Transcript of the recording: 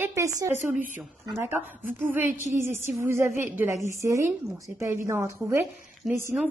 Épaissir la solution, d'accord? Vous pouvez utiliser, si vous avez de la glycérine, bon c'est pas évident à trouver, mais sinon.